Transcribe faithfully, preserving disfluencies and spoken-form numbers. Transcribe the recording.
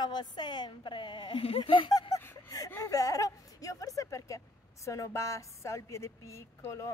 Provo sempre. È vero. Io forse perché sono bassa, ho il piede piccolo.